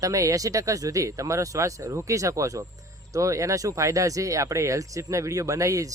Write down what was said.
તમે 80% સુધી તમારો શ્વાસ રોકી શકો છો. તો એના શું ફાયદા છે એ આપણે હેલ્થ ટિપ્સના વિડીયો બનાવીએ.